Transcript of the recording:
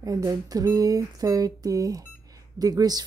And then 330 degrees.